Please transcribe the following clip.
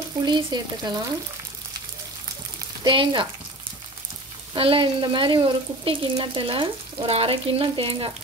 புளி சேர்த்துக்கலாம். தேங்காய் நல்லா இந்த மாதிரி ஒரு குட்டி கிண்ணத்தில் ஒரு அரை கிண்ணம் தேங்காய்.